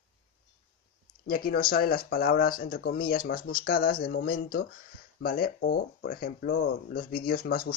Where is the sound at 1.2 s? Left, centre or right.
Left.